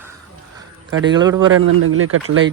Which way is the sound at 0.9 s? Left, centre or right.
Right.